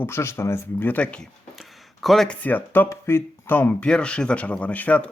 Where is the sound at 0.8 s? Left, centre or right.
Left.